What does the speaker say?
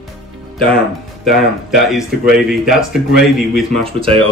Damn, damn, that is the gravy. That's the gravy with mashed potato.